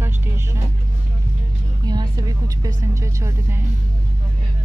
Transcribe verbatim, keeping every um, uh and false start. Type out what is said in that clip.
Station, यहाँ से भी कुछ पैसेंजर चढ़ रहे हैं।